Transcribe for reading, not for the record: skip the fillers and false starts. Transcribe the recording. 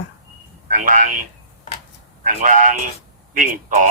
ข้างล่าง ข้างล่างวิ่ง